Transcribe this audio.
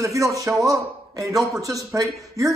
If you don't show up and you don't participate, you're